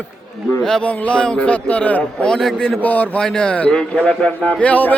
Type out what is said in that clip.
এবং লায়ন সাত্তারের অনেকদিন পর ফাইনাল। এই খেলাটার নাম কে হবে?